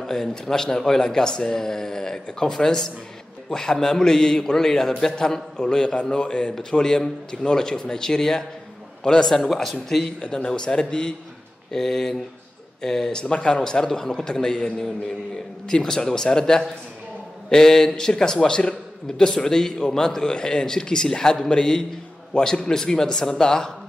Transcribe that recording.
International Oil and Gas Conference. Waxaa maamulayay qolo la yidhahdo PETAN oo loo yaqaano Petroleum Technology of Nigeria. Qoladaasaa nagu casuntay haddaan nahay wasaaraddii, isla markaana wasaaradda waxaanu ku tagnay tiim ka socda wasaaradda. Shirkaas waa shir muddo socday oo maanta shirkiisii lixaad buu marayay. Waa shir la isugu yimaado sanada ah.